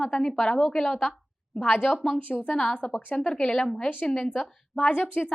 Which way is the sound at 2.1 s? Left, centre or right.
Left.